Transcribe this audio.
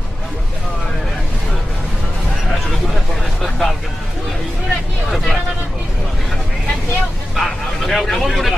Surt aquí, on era la notícia. Canteu. Va,